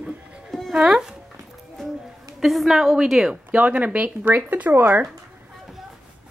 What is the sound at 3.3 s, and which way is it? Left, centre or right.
Speech, right.